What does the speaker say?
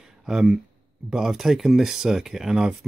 But I've taken this circuit and I've